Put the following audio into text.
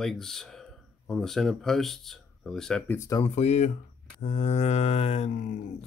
Legs on the center post. At least that bit's done for you. And